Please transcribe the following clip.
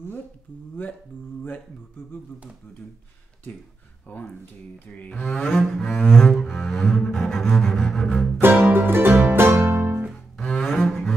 2, 1, 2, 3.